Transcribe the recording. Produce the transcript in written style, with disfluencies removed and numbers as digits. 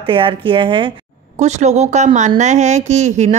तैयार किया है। कुछ लोगों का मानना है कि हिना।